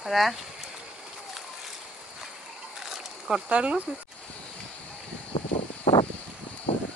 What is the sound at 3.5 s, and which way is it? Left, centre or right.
Speech, right.